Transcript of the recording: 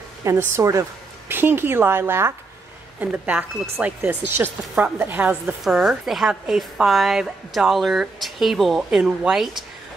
And the sort of pinky lilac. And the back looks like this. It's just the front that has the fur. They have a $5 table in white.